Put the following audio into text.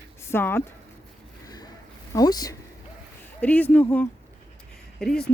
Сад. А ось різного.